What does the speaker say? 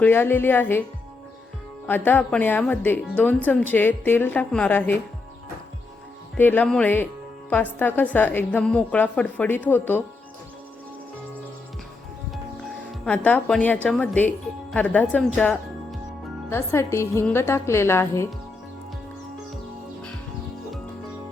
उकळी आलेली आहे. आता आपण यामध्ये 2 चमचे तेल टाकणार आहे. तेलामुळे पास्ता कसा एकदम मोकळा फडफडीत होतो. आता आपण याच्यामध्ये अर्धा चमचा साठी हिंग टाकलेला आहे.